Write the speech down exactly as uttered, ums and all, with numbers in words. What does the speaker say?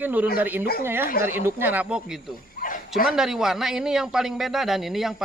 Nurun dari induknya ya, dari induknya rabok gitu. Cuman dari warna ini yang paling beda dan ini yang